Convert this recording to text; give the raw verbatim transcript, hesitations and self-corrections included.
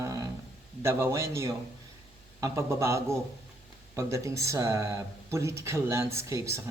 Davaoenyo ang pagbabago pagdating sa political landscape sa.